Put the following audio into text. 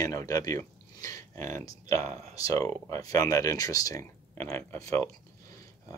And so I found that interesting, and I felt